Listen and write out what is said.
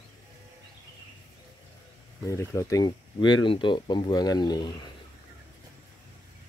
Ini regulating weir untuk pembuangan nih.